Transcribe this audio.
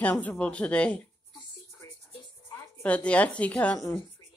Comfortable today, but the OxyContin.